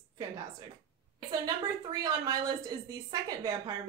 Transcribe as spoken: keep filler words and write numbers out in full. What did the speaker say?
Fantastic. So number three on my list is the second vampire